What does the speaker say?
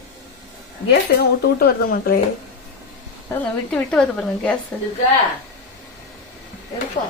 Case இன்னும் விட்டு விட்டு வருது மக்களே. பாருங்க, விட்டு விட்டு வருது பாருங்க கேஸ். இருக்கா? இருக்கும்.